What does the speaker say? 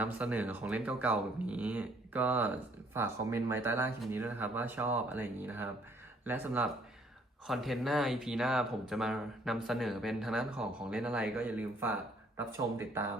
นำเสนอของเล่นเก่าๆแบบนี้ ก็ฝากคอมเมนต์ไว้ใต้ล่างคลิปนี้ด้วยนะครับ ว่าชอบอะไรอย่างนี้นะครับ และสำหรับ คอนเทนต์หน้า EP หน้าผมจะมานำเสนอเป็นทางด้านของของเล่นอะไร ก็อย่าลืมฝากรับชมติดตาม